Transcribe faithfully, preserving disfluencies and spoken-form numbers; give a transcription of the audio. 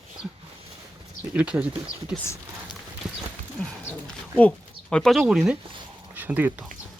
이렇게 해야지 되겠어. 오, 아, 빠져버리네? 안 되겠다.